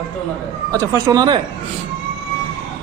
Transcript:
अच्छा, first owner है।